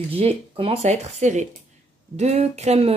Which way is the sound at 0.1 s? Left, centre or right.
Right.